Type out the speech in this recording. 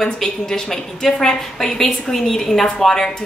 Everyone's baking dish might be different, but you basically need enough water to